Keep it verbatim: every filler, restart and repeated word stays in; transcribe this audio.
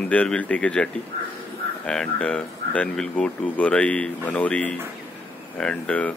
There we'll take a jetty and uh, then we'll go to Gorai, Manori and uh,